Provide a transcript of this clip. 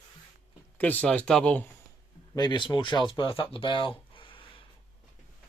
Good size double, maybe a small child's berth up the bow.